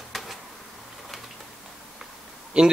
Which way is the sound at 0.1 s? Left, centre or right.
Centre.